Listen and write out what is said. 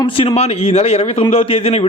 సినిమాను ఈ నెల 29వ తేదీన.